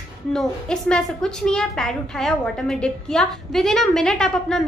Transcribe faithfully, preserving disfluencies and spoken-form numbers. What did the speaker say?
No, इसमें ऐसा कुछ नहीं है। पैड उठाया, वाटर में डिप किया, with in a minute आप अपना।